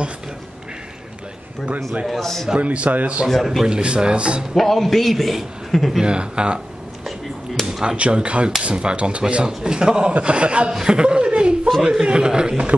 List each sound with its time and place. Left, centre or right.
2.0 s a man's voice: centre
2.6 s speech: right
3.2 s a man's voice: centre
3.6 s speech: right
4.6 s a man's voice: centre
6.0 s speech: right
7.6 s a sound: centre
8.0 s a man's voice: right
10.8 s a man's voice: right